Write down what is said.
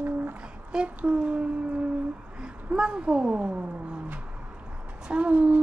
Apple, 망고, salmon.